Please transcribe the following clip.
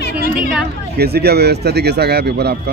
हिंदी का। कैसी क्या व्यवस्था थी, कैसा गया पेपर आपका?